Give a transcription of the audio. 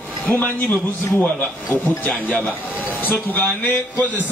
Mumanyi bwe buzibuwala okujjanjaba, so tugaane kukozesa.